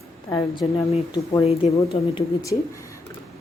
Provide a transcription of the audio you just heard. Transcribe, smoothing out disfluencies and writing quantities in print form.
তার জন্য আমি একটু পরেই দেবো টমেটো কুচি।